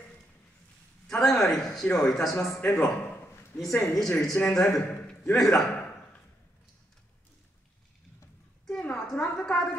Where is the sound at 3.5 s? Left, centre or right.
Centre.